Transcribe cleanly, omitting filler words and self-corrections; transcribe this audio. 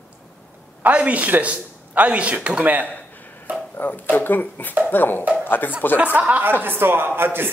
I wish です。 I wish 曲名。曲なんかもう当てずっぽじゃないですか。アーティストはアーティス。